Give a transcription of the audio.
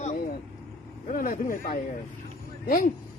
ก็นั่นเลยถึงไม่ไปไง เด้ง